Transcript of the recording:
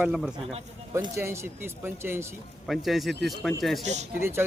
Mobile number सांगा. 853085. 853085. 43.